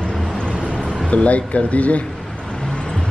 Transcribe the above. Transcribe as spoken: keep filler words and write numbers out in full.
तो लाइक कर दीजिए।